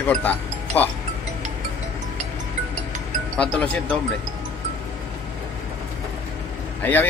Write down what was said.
Corta. ¡Fua! Cuánto lo siento, hombre. Ahí había.